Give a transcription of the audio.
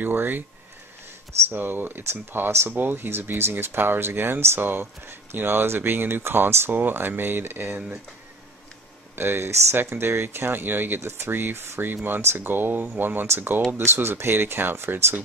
February, so it's impossible. He's abusing his powers again. So, you know, as it being a new console, I made in a secondary account. You know, you get the 3 free months of gold, 1 month of gold. This was a paid account for its.